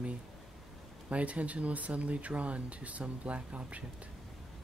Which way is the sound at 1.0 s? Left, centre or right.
Right.